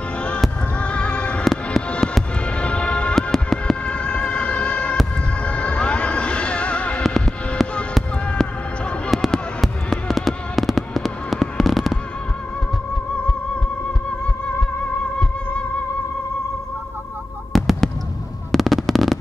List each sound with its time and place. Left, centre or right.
0.7 s music: centre
1.4 s fireworks: centre
2.5 s fireworks: centre
3.8 s music: centre
7.0 s music: centre
9.1 s fireworks: centre
17.5 s fireworks: centre